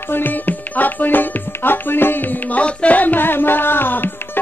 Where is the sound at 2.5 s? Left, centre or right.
Left.